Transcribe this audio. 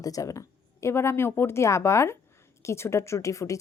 যাবে না। এবার আমি ওপর দিয়ে আবার কিছুটা টুটি ফুটি।